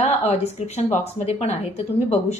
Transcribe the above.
Description बॉक्समध्ये पण आहे, तर तुम्ही बघू शकता.